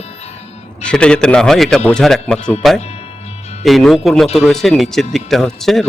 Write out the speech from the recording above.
সেটা যাতে না হয়, এটা বোঝার একমাত্র উপায়। এই নৌকোর মতো রয়েছে, নিচের দিকটা হচ্ছে।